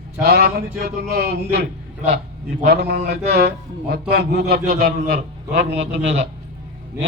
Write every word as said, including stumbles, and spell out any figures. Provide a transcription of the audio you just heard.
చాలా మంది చేతుల్లో ఉంది. ఇక్కడ ఈ కోట మండలంలో అయితే మొత్తం భూ కబ్జాదారులు ఉన్నారు టోటల్ మొత్తం మీద.